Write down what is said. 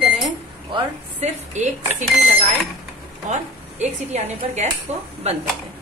करें और सिर्फ एक सीटी लगाएं और एक सीटी आने पर गैस को बंद कर दें।